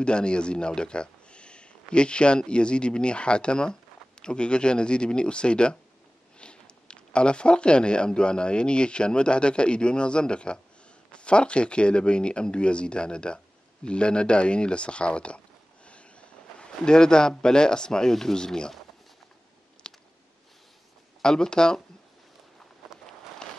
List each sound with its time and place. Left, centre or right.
0.0 s speech: centre
19.8 s a sound: centre
21.2 s speech: centre